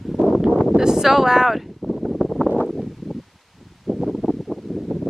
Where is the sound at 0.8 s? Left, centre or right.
Centre.